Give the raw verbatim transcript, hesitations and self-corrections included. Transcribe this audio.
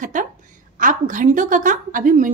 खत्म। आप घंटों का काम अभी।